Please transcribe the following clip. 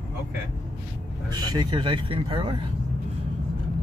Okay. Shaker's Ice Cream Parlor.